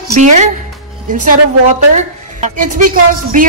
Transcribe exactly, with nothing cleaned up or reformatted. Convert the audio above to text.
Beer instead of water. It's because beer.